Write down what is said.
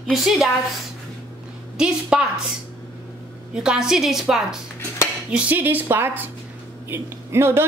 You see that this part, you can see this part. You see this part? No, don't.